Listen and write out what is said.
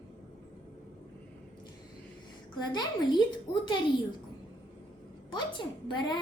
Кладемо лід у тарілку. Потім беремо.